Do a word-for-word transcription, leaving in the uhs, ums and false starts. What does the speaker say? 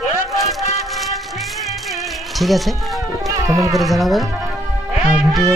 ঠিক আছে, কমেন্ট করে জানাবেন। আর ভিডিও।